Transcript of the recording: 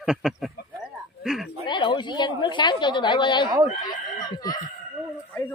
Cái độ xi nước sáng cho đại quay đây.